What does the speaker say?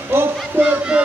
Op de